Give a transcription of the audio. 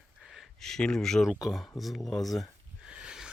Щель вже рука залазить.